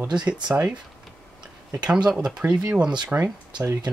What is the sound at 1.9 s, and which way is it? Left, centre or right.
Speech, centre.